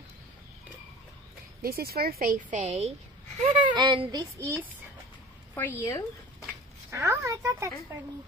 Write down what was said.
This is for Feifei. And this is for you. Oh, I thought that's for me.